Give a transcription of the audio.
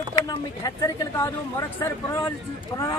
చెప్తున్నాం, మీకు హెచ్చరికలు కాదు, మరొకసారి.